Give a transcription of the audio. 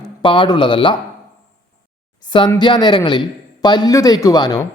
പാടുള്ളതല്ല. സന്ധ്യാനേരങ്ങളിൽ പല്ലു തേക്കുവാനോ.